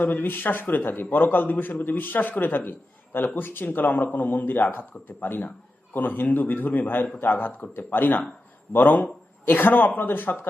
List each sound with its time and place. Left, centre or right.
0.0 s a man's voice: left